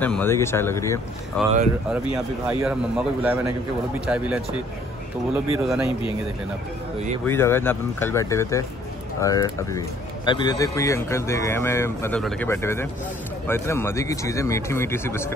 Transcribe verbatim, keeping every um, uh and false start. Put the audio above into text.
मज़े की चाय लग रही है। और और अभी यहाँ पे भाई और हम मम्मा को भी बुलाया मैंने, क्योंकि वो लोग भी चाय पी लें अच्छी, तो वो लोग भी रोज़ाना ही पियेंगे, देख लेना। तो ये वही जगह है जहाँ पे हम कल बैठे हुए थे और अभी भी चाय पी रहे थे। कोई अंकल दे गए हैं, मैं मतलब लड़के बैठे हुए थे और इतने मज़े की चीज़ें, मीठी मीठी सी बिस्किट।